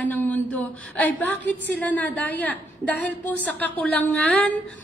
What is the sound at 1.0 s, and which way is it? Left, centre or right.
Female singing, left.